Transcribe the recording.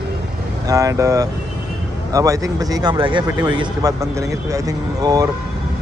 And अब I think बस यही काम रह गया, फिटिंग होगी, इसके बाद बंद करेंगे इसको I think. और।